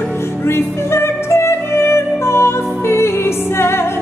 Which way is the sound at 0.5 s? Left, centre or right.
Left.